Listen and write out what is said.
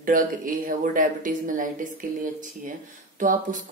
drug ए है वो diabetes mellitus के लिए अच्छी है, तो आप उसको